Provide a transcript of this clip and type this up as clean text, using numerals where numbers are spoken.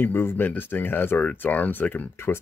Movement this thing has are its arms that can twist.